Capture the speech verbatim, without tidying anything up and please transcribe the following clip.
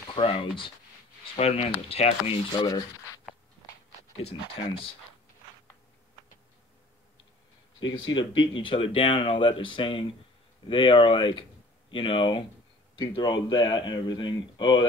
Crowds. Spider-Man's are tackling each other. It's intense. So you can see they're beating each other down and all that. They're saying they are like, you know, think they're all that and everything. Oh,